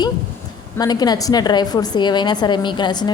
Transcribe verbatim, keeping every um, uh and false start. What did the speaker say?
మనకి నచ్చిన dry fruits ఏవైనా సరే మీకు నచ్చిన.